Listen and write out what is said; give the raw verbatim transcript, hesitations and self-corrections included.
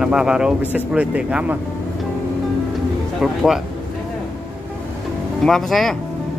Nambah baru bisnis politik ngam ah. Buat. Rumah saya.